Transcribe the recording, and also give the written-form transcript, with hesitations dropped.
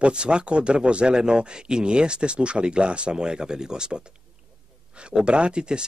Pod svako drvo zeleno i nijeste slušali glasa mojega, veli Gospod. Obratite se.